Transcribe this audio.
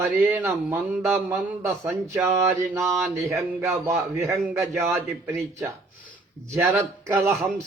మంద మంద సంచారినా విహంగ జాతి ప్రీత్య జరత్కలహంస.